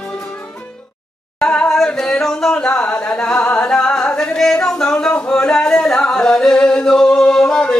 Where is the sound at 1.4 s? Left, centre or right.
Centre.